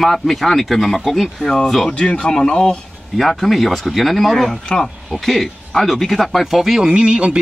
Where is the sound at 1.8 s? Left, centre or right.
Left.